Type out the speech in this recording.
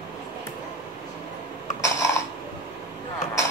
(no speech)